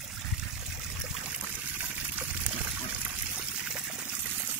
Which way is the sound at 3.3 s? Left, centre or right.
Right.